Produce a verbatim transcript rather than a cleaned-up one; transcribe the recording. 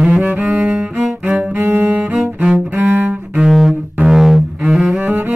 (no speech)